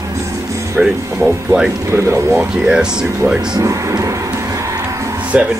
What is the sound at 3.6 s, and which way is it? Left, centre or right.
Speech, right.